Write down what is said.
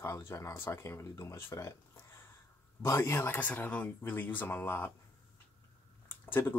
College right now, so I can't really do much for that. But yeah, like I said, I don't really use them a lot. Typically,